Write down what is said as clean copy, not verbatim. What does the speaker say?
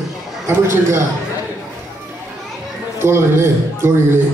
தமிழ்ச்சங்க தோழர்களே, தோழிகளே.